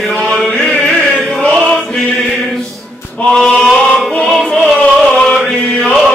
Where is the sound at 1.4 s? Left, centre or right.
Centre.